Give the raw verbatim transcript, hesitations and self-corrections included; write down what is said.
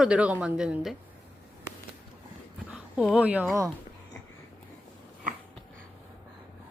내려가면 안 되는데? 어, 야.